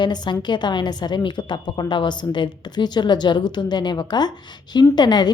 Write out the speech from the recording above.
సంకేతమైనా సరే మీకు తప్పకుండా వస్తుంది. ఫ్యూచర్లో జరుగుతుంది అనే ఒక హింట్ అనేది.